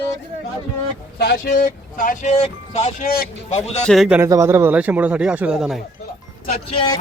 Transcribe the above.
601, 601, 601, 601 बाबू. 101 धान्याचा बाजार झाला 100 मोडासाठी अशोक दादा नाही. 701.